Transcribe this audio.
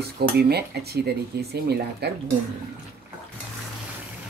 इसको भी मैं अच्छी तरीके से मिलाकर भून लूँगी।